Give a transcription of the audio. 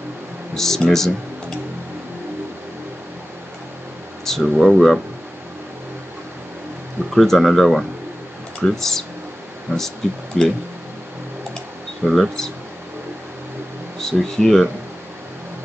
It's missing. So what will happen? We create another one. Create and speak play. Select. So here.